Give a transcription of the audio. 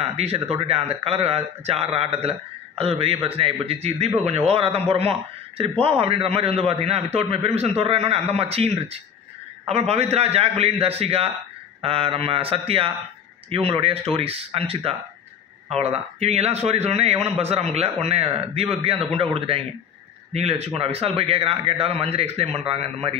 டிஷர்ட்டை தொட்டுட்டேன், அந்த கலர் வச்சு ஆடுற ஆட்டத்தில் அது ஒரு பெரிய பிரச்சனை ஆகி போச்சு. தீபக் கொஞ்சம் ஓவராக தான் போகிறோமோ, சரி போவோம் அப்படின்ற மாதிரி வந்து பார்த்தீங்கன்னா without my permission தொடுறேன்னொன்னே அந்த மாதிரி சீன்ருச்சு. அப்புறம் பவித்ரா, ஜாக்லின், தர்ஷிகா, நம்ம சத்யா, இவங்களுடைய ஸ்டோரிஸ், அன்சிதா, அவ்வளோதான். இவங்க எல்லாம் ஸ்டோரி சொன்னோன்னே எவனும் பஸ்ஸர் அமுக்கல. உடனே தீபக்கு அந்த குண்டை கொடுத்துட்டாங்க, நீங்களே வச்சுக்கோண்டா. விஷால் போய் கேட்குறான், கேட்டாலும் மஞ்சரி எக்ஸ்பிளைன் பண்ணுறாங்க இந்த மாதிரி.